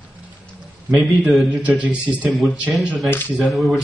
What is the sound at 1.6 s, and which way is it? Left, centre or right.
Speech, centre.